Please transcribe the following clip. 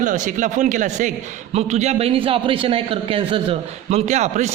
शेखला phone केला, शेख, मग तुझ्या बहिणीचं ऑपरेशन आहे कॅन्सरचं, मग त्या ऑपरेशन.